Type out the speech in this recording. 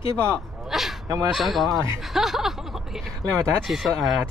基博，有冇嘢想講啊？你係咪第一次？